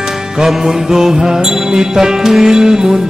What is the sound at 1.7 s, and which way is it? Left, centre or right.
A man's voice, centre.